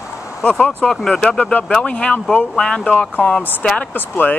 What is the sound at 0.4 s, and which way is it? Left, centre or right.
Speech, centre.